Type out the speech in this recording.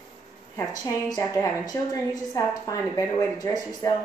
Have changed after having children. You just have to find a better way to dress yourself.